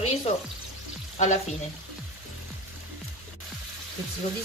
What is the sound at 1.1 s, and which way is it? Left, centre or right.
Frying, centre.